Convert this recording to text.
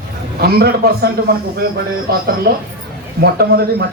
100% మనకు ఉపయోగపడే పాత్రలో మొట్టమొదటి మట్టి.